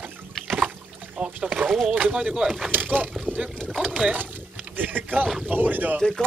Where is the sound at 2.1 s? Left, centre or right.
Right.